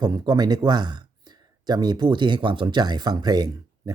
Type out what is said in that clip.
ผมก็ไม่นึกว่า จะมีผู้ที่ให้ความสนใจฟังเพลงนะ